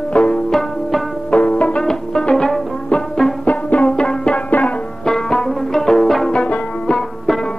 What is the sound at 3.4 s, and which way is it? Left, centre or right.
Music, left.